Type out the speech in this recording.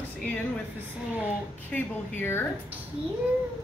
In with this little cable here. It's cute.